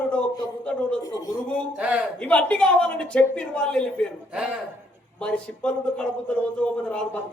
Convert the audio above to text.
ఒక్క ముద్దడు, ఒక్క గురువు, ఇవన్నీ కావాలని చెప్పిన వాళ్ళు వెళ్ళిపోయారు. మరి చిప్పలుండు కడుపుతలు వంచకపోతే రాదు.